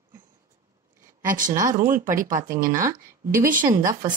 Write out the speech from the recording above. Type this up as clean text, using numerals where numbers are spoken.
ஆக்சுவலாக ரூல் படி பார்த்தீங்கன்னா டிவிஷன் தான் ஃபஸ்ட்.